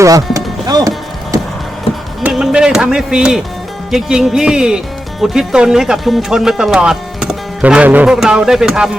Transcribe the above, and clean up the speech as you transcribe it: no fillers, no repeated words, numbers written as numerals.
เหรอ เอ้า มันไม่ได้ทำให้ฟรี จริง ๆ พี่อุทิศตนให้กับชุมชนมาตลอด ก็ไม่รู้ การที่พวกเราได้ไปทำ